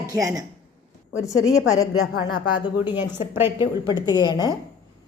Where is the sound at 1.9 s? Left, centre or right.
Left.